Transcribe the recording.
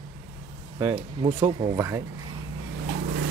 Đấy, mút xốp hoặc vải.